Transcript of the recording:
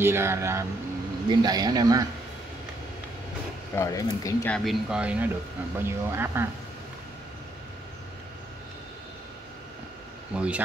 Vậy là pin đầy anh em ha. Rồi để mình kiểm tra pin coi nó được bao nhiêu áp ha. 16.